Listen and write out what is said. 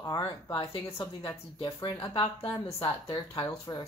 Aren't, but I think it's something that's different about them is that their titles for their